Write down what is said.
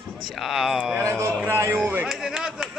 Ćao. Do kraja uvek.